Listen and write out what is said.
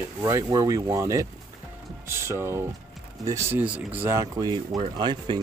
Right where we want it. So this is exactly where I think.